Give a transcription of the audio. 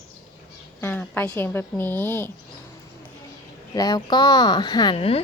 ปลายเฉียงแบบนี้ แล้วก็หัน